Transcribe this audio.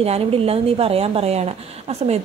ഞാനിവിടെ ഇല്ലെന്ന് നീ പറയാൻ പറയാണ്. ആ സമയത്ത്.